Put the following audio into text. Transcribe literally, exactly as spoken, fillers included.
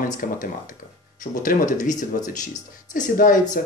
Математика, щоб отримати двісті двадцять шість. Це сідається.